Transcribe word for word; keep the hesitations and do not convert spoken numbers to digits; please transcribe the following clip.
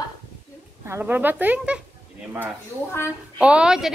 Nah, loba-loba teuing teh. Ini mah. Oh, jadi.